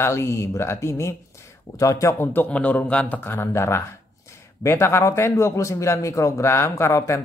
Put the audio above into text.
Berarti ini cocok untuk menurunkan tekanan darah. Beta karoten 29 mikrogram, karoten